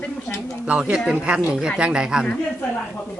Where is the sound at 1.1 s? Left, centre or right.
Centre.